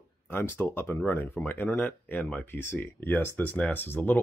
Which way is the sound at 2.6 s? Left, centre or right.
Left.